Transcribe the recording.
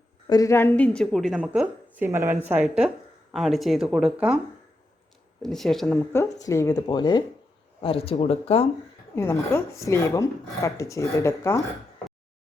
ഒരു 2 ഇഞ്ച് കൂടി നമുക്ക് സീം അലവൻസായിട്ട് ആഡ് ചെയ്ത് കൊടുക്കാം. അതിനുശേഷം നമുക്ക് സ്ലീവ് ഇതുപോലെ വരച്ച് കൊടുക്കാം. ഇനി നമുക്ക് സ്ലീവും കട്ട് ചെയ്തെടുക്കാം.